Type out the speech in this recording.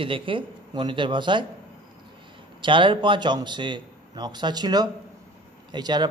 দেখে গণিতের ভাষায় 4-এর 5 অংশে নকশা ছিল। এই 4-এর